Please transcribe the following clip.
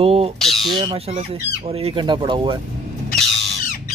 दो बच्चे हैं माशाल्लाह से और एक अंडा पड़ा हुआ है।